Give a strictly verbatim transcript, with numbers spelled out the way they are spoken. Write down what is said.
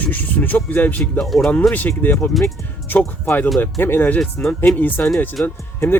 Üçlüsünü çok güzel bir şekilde, oranlı bir şekilde yapabilmek çok faydalı. Hem enerji açısından hem insani açıdan hem de.